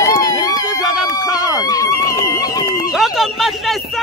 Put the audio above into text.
Insizwa kaMkhonto. Gogo.